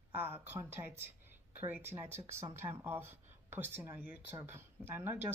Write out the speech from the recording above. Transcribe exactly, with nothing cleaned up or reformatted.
uh, content creating. I took some time off posting on YouTube, and not just